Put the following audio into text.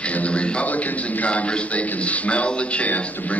And the Republicans in Congress, they can smell the chance to bring